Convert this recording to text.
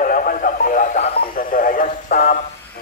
2分10秒啦，暫時順序係13。